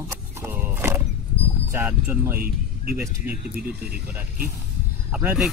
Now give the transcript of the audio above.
তো যার জন্য এই ডিভাইসটি নিয়ে একটি ভিডিও তৈরি করা আর কি। আপনারা।